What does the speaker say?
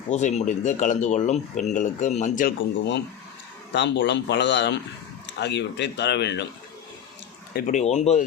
பூசை முடிந்து கலந்து கொள்ளும் பெண்களுக்கு மஞ்சள், குங்குமம், தாம்பூலம், பலகாரம் ஆகியவற்றை தர வேண்டும். இப்படி 9.